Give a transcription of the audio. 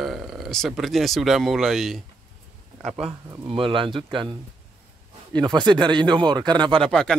Sepertinya sudah mulai melanjutkan inovasi dari Indomor, karena pada pakan